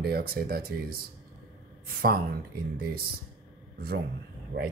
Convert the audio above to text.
Dioxide that is found in this room, right?